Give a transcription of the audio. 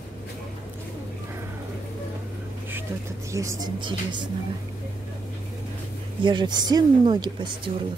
Что тут есть интересного? Я же все ноги постерла.